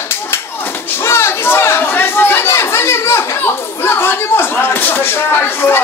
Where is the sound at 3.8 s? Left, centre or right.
Left.